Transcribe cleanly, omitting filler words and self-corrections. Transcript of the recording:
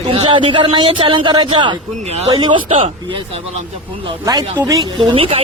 तुमचा अधिकार नाहीये चालन करायचा. ऐकून घ्या. पहिली गोष्ट. PI साहेबाला आमच्या फोन लावतो. नाही, तुम्ही काही.